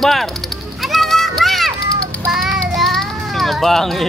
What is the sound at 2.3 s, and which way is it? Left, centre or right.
Child singing, centre.